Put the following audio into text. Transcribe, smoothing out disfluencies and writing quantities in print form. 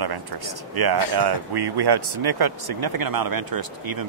Of interest. Yeah, we had significant amount of interest even.